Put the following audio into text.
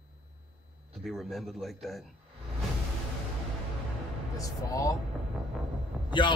To be remembered like that. This fall? Yo,